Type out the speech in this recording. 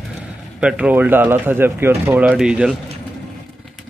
Petrol डाला था जबकि, और थोड़ा डीजल।